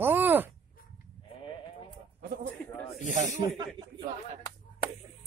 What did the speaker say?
Oh. Iya.